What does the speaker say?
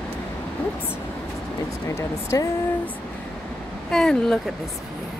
Oops, we're just going down the stairs. And look at this view.